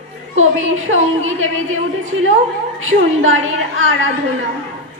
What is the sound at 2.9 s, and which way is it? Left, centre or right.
Speech, right.